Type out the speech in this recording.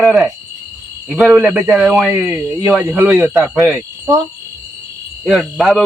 રે. ઇબર ઓલે બિચારા ઓય એ વાજે હલવાઈ ગયો તાર ભાઈ. તો? એ બાબા.